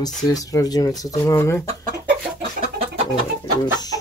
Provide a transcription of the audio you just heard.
Sobie sprawdzimy, co tu mamy. O, już.